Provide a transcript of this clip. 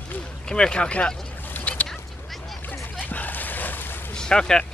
Come here, Cowcat. Cowcat.